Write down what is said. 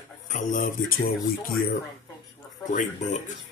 I love the 12-week year. Great book.